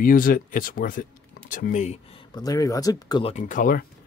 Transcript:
Use it, it's worth it to me. But there you go. That's a good looking color.